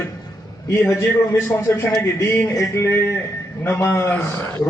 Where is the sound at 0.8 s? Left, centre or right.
Left.